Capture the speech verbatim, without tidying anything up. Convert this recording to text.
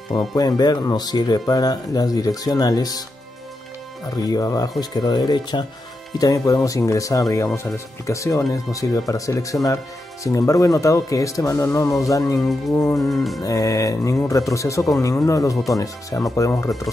Como pueden ver, nos sirve para las direccionales, arriba, abajo, izquierda, derecha, y también podemos ingresar, digamos, a las aplicaciones, nos sirve para seleccionar. Sin embargo, he notado que este mando no nos da ningún, eh, ningún retroceso con ninguno de los botones, o sea, no podemos retroceder.